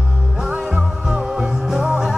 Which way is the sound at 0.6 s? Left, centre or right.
Centre.